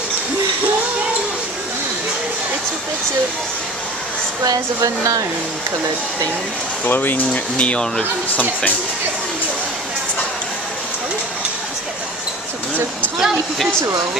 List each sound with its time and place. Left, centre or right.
6.9 s speech: left
13.2 s a woman's voice: centre